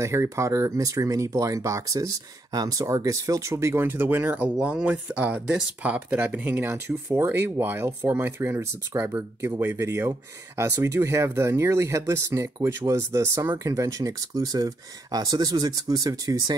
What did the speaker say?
The Harry Potter Mystery Mini blind boxes. So Argus Filch will be going to the winner, along with this pop that I've been hanging on to for a while for my 300 subscriber giveaway video. So we do have the Nearly Headless Nick, which was the summer convention exclusive. So this was exclusive to San